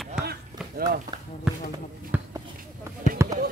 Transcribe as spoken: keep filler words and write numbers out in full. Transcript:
Pero.